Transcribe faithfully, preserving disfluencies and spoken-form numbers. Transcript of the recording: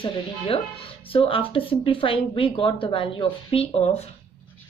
Are ready here. So after simplifying, we got the value of P of.